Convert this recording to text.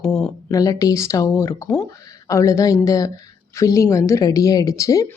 நல்லா டேஸ்ட்டாகவும் இருக்கும். அவ்வளோதான், இந்த ஃபில்லிங் வந்து ரெடி ஆகிடுச்சு.